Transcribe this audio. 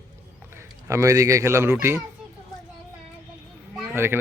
আমি ওইদিকে খেলাম রুটি, আর এখানে।